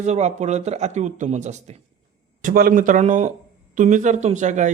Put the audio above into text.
जर वापरलं तर अतिउत्तमच असते. पशुपालक मित्रांनो, तुम्ही जर तुमच्या गाई